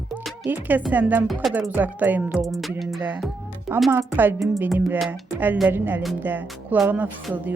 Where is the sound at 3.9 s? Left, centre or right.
Right.